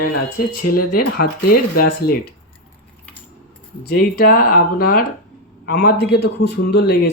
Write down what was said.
আছে ছেলেদের হাতের ব্রেসলেট, যেইটা আপনার আমার দিকে তো খুব সুন্দর লেগেছে।